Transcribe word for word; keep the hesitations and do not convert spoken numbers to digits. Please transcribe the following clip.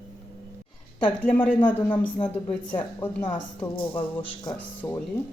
Так, для маринаду нам знадобиться одна столова ложка солі.